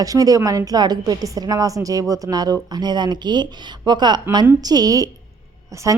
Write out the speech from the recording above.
లక్ష్మీదేవి మన ఇంట్లో అడుగుపెట్టి స్థిరనివాసం చేయబోతున్నారు అనేదానికి ఒక మంచి.